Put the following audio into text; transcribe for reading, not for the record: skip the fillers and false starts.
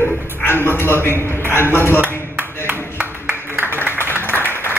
عن مطلبي لا يمكن.